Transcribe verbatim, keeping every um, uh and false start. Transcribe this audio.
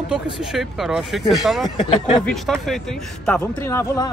Tô com esse shape, cara. Eu achei que você tava. O convite tá feito, hein? Tá, vamos treinar, vou lá.